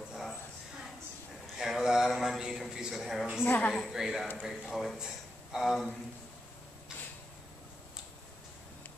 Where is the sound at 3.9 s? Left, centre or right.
Centre.